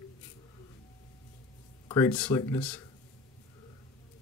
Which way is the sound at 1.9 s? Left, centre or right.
Centre.